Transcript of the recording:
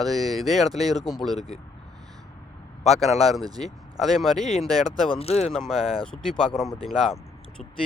அது இதே இடத்துலையே இருக்கும் போல இருக்குது. பார்க்க நல்லா இருந்துச்சு. அதே மாதிரி இந்த இடத்த வந்து நம்ம சுற்றி பார்க்குறோம் பார்த்தீங்களா, சுற்றி.